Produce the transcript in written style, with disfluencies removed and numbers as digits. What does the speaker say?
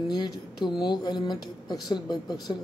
Need to move element pixel by pixel.